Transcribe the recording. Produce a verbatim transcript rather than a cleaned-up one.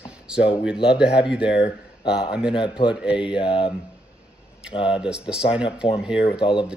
So we'd love to have you there. Uh, I'm gonna put a um, uh, the, the sign up form here with all of the